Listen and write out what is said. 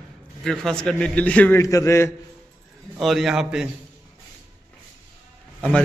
Breakfast करने के लिए वेट कर रहे हैं। और यहाँ पे हमारे।